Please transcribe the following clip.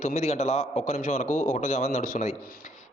9 గంటల 1 నిమిషం వరకు ఒకటో జాము నడుస్తున్నది.